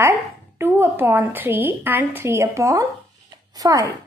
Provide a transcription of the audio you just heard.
2 upon 3 and 3 upon 5.